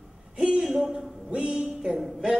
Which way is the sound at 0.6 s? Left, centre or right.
Centre.